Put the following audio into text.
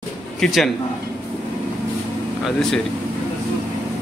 Kitchen. அது சரி.